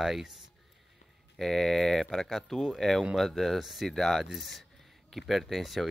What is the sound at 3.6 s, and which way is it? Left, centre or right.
Speech, centre.